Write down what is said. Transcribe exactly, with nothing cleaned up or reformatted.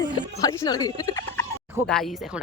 হরে কৃষ্ণ। দেখো গাইস, এখন।